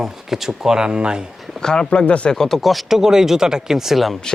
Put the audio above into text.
কিছু করার নাই। খারাপ লাগতেছে, কত কষ্ট করে এই জুতাটা কিনছিলাম।